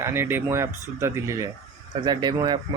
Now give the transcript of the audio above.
आणि डेमो ॲपसुद्धा दिलेले आहे. तर त्या डेमो ॲपमध्ये.